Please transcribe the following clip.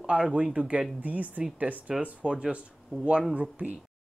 Are going to get these three testers for just 1 rupee.